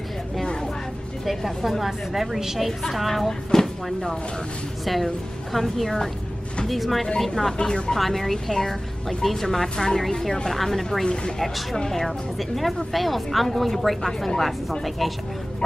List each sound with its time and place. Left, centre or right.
1.2 s speech: centre
3.3 s speech: centre
7.5 s speech: left
8.0 s speech: centre